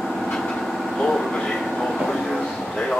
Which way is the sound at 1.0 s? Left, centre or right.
Centre.